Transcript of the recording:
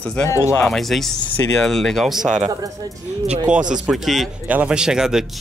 Né? Olá, mas aí seria legal, Sara. De costas, porque ela vai chegar daqui.